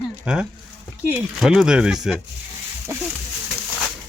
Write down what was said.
হ্যাঁ। কি? হলুদ হয়ে রয়েছে।